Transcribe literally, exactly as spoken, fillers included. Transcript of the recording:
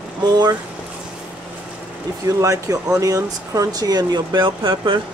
more if you like your onions crunchy and your bell pepper.